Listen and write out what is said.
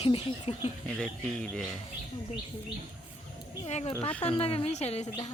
এটা কি রে? একবার পাতার নাগে মিশে রয়েছে। দেখা।